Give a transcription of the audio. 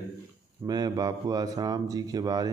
मैं बापू आसाराम जी के बारे।